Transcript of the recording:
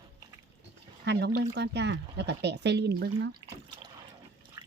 หั่นลองเบิ่งก่อนจ้า แล้วก็แตะใส่ลิ้นเบิ่งเนาะ